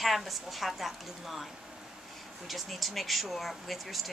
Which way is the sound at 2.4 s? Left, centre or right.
Centre.